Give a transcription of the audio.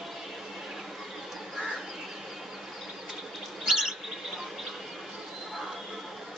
(no speech)